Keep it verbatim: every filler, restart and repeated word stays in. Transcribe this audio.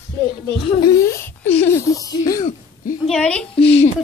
Wait, wait. Okay, ready?